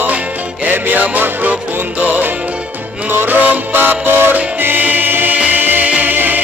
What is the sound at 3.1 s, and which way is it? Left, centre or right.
Music, right.